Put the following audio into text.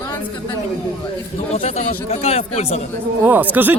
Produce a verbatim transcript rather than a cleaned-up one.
Луганська та Львова. І в тому числі Вот это вот какая польза? О, скажіть.